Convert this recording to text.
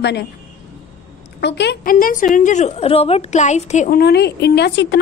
बने। Okay, and then student जो Robert Clive थे उन्होंने इंडिया से इतना